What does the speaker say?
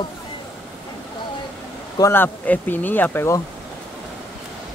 Con la espinilla pegó.